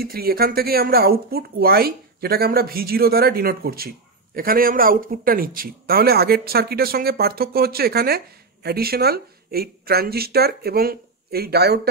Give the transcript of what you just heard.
3, এখান থেকেই আমরা আউটপুট ওয়াই, যেটাকে আমরা V0 দ্বারা ডিনোট করছি, এখানেই আমরা আউটপুটটা নিচ্ছি। তাহলে আগের সার্কিটের সঙ্গে পার্থক্য হচ্ছে এখানে অ্যাডিশনাল এই ট্রানজিস্টার এবং এই ডায়োডটা।